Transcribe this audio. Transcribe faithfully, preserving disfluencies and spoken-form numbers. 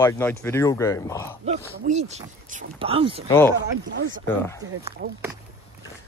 Five Nights video game. Look, Luigi, it's from Bowser. Oh. I'm Bowser. Yeah. I'm dead. Oh.